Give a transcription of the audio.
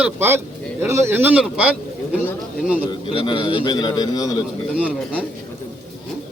రూపాయలు, 800 రూపాయలు, 800. అయిపోయింది, 800 వచ్చింది. 800 పెట్టినా?